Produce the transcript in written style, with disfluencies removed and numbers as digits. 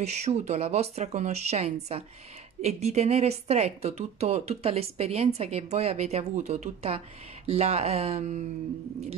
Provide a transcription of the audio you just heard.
Cresciuto la vostra conoscenza e di tenere stretto tutta l'esperienza che voi avete avuto, tutta la,